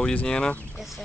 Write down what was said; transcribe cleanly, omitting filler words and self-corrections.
Louisiana? Yes, sir.